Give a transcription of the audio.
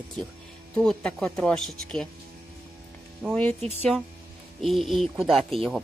Тут тако трошечки. Ну і от і все. І куди ти його?